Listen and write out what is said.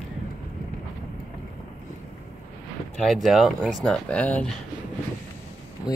Tide's out, that's not bad.